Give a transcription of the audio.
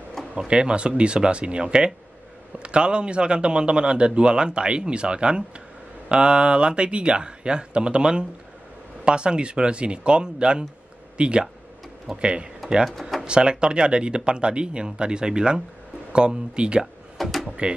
Oke, masuk di sebelah sini, oke. Kalau misalkan teman-teman ada dua lantai, misalkan lantai 3 ya, teman-teman pasang di sebelah sini, COM dan 3. Oke, ya. Selektornya ada di depan tadi, yang tadi saya bilang, COM 3. Oke.